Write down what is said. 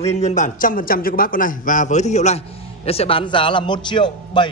Zin nguyên bản 100% cho các bác con này. Và với thương hiệu này em sẽ bán giá là 1 triệu.